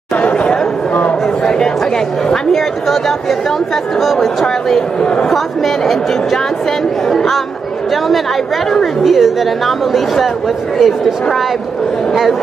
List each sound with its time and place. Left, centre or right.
0.2 s chatter: left
1.4 s a man's voice: centre
2.9 s a woman's voice: centre
5.0 s a woman's voice: left
5.3 s a woman's voice: centre
9.0 s a woman's voice: centre